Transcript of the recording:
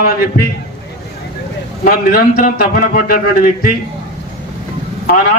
అని చెప్పి మరి నిరంతరం తపన పడ్డటువంటి వ్యక్తి. ఆనాడు.